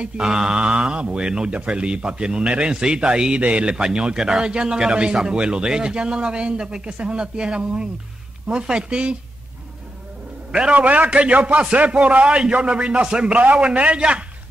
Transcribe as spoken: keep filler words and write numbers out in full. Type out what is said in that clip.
Tierra. Ah, bueno, ya Felipa tiene una herencita ahí del español que era, que Pero yo no la era vendo. Pero bisabuelo de ella. yo no la vendo porque esa es una tierra muy, muy fértil. Pero vea que yo pasé por ahí, yo no vi nada sembrado en ella.